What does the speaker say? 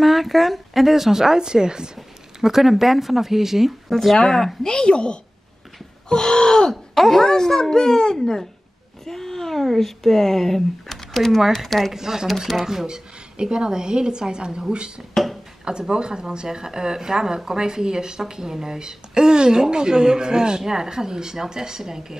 Maken. En dit is ons uitzicht. We kunnen Ben vanaf hier zien. Dat is Ben. Nee joh! Oh, daar staat Ben! Daar is Ben. Goedemorgen kijkers van de slag. Nieuws. Ik ben al de hele tijd aan het hoesten. Als de boot gaat dan zeggen, dame, kom even hier, stokje in je neus. Helemaal zo heel ver. Ja, dan gaat hij je snel testen, denk ik.